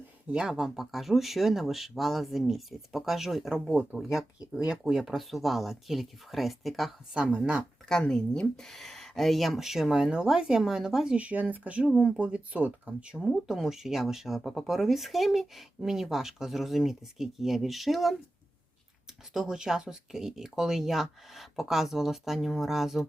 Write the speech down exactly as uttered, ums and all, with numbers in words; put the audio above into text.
Я вам покажу, що я навишивала за місяць. Покажу роботу, як, яку я просувала тільки в хрестиках, саме на тканині. Я, що я маю на увазі? Я маю на увазі, що я не скажу вам по відсоткам. Чому? Тому що я вишила по паперовій схемі, мені важко зрозуміти, скільки я відшила з того часу, коли я показувала останнього разу.